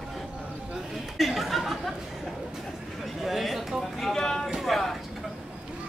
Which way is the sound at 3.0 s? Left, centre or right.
Centre.